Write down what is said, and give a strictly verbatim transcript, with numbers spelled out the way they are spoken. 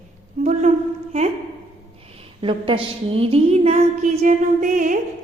বললুম, হ্যাঁ। লোকটা সিঁড়ি না কি যেন বেয়ে।